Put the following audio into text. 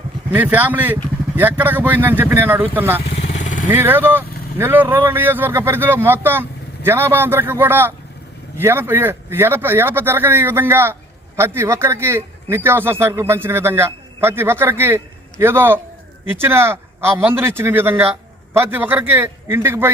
మీ family ఎక్కడికి పోయిందని చెప్పి నేను అడుగుతున్నా. మీరేదో నెల్లూరు రూరల్ నియోజకవర్గ పరిధిలో మొత్తం జనాభా అందరికీ కూడా ఎడప తిరగని విధంగా ప్రతి ఒక్కరికి నిత్యావసర సరుకులు పంచిన విధంగా, ప్రతి ఒక్కరికి ఏదో ఇచ్చిన ఆ మందులు ఇచ్చిన విధంగా, ప్రతి ఒక్కరికి ఇంటికి పోయి.